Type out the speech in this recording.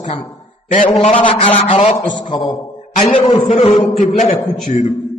Ee uu labada calaacalood cuskado ayagoo farahoodu qiblada ku jeedo.